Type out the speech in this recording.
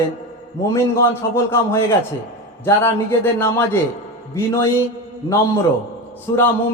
মুমিনগণ সফলকাম হয়ে গেছে যারা নিজেদের নামাজে বিনয়ী, নম্র। সূরা।